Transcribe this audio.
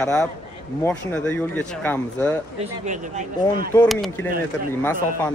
Qarab mashinada yo'lga chiqqanmiz. 14 ming kilometrlik masofani.